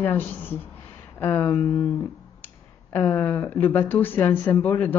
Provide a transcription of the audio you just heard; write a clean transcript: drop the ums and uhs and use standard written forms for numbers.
Ici. Le bateau, c'est un symbole.